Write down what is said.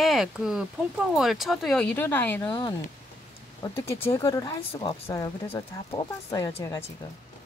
그 퐁퐁을 쳐도요, 이런 아이는 어떻게 제거를 할 수가 없어요. 그래서 다 뽑았어요, 제가 지금.